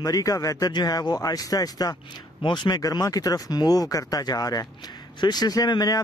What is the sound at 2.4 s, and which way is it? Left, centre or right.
Speech, left.